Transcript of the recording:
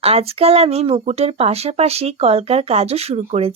আজকাল আমি মুকুটের পাশাপাশি কলকার কাজও শুরু করেছি।